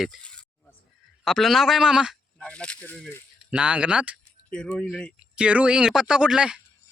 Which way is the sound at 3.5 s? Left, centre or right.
Right.